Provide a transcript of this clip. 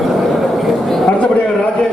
அடுத்தபடியாக ராஜேஷ்.